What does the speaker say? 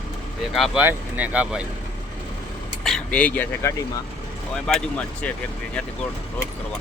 એક આ ભાઈ અને એક આ ભાઈ બે ગયા છે ગાડીમાં. હવે બાજુમાં જ છે ફેક્ટરી, ત્યાંથી ગોળ લોડ કરવાનો.